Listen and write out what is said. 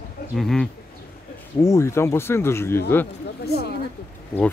Угу. Ой, и там бассейн даже есть, да? Два бассейна тут.